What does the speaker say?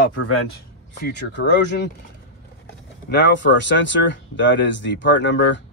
Prevent future corrosion. Now for our sensor, that is the part number.